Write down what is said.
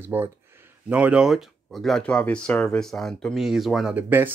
But no doubt, we're glad to have his service, and to me, he's one of the best.